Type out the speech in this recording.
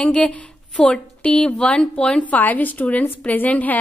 41.5 students present है।